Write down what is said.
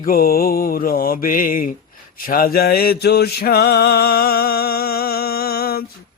গৌরবে সাজায়েছ সাজ।